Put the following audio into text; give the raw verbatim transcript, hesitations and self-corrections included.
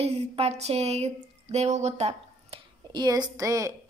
El parche de Bogotá. Y este.